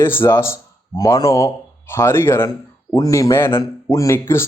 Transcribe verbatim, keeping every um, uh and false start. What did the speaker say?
Yesudas, Mano, Hariharan, Unni Menon, Unni Krishnan.